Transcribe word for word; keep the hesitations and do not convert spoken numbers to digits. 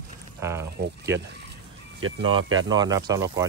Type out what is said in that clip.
ห้าหกเจ็ด เจ็ดนอแปดนอนะครับสำหรับกอ